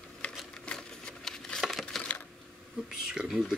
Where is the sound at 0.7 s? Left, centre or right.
Centre.